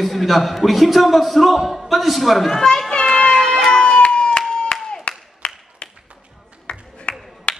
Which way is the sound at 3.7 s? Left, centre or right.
Centre.